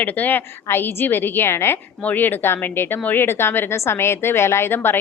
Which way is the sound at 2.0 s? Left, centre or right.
Left.